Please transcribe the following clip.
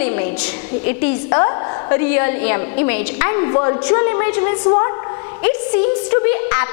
Image. It is a real image. And virtual image means what? It seems to be.